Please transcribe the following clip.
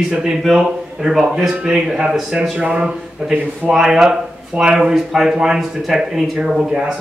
That they built that are about this big, that have a sensor on them, that they can fly up, fly over these pipelines, detect any terrible gases.